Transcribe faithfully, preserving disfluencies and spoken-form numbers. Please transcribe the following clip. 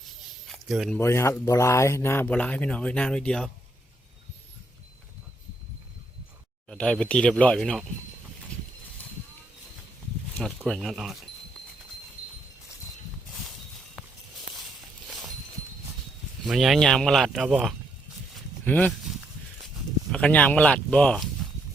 เกินบ่ยะบ่หลายหน้าบ่หลายพี่น้องเอ้ยหน้าน้อยเดียว ก็ได้ไปที่เรียบร้อยพี่น้อง ยอดกล้วยยอดอ่อน มันยางยางมาลัดเอาบ่ เฮ้ พากันยางมาลัดบ่